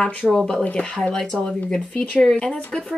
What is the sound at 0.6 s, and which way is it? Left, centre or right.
Speech, left.